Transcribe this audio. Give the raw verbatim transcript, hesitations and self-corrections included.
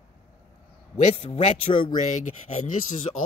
With RetroRig, and this is all.